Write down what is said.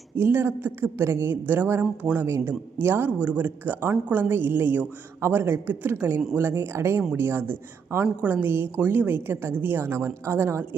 இல்லறத்துக்கு பிறகே துறவறம் பூண வேண்டும். யார் ஒருவருக்கு ஆண் குழந்தை இல்லையோ அவர்கள் பித்ருக்களின் உலகை அடைய முடியாது. ஆண் குழந்தையே கொள்ளி வைக்க தகுதியானவன். அதனால்.